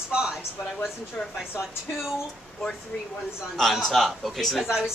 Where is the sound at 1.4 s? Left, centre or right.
Centre.